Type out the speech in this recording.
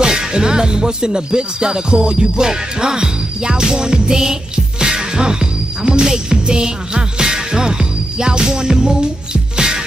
And ain't nothing worse than a bitch that'll call you broke. Y'all wanna dance? I'ma make you dance. Y'all wanna move?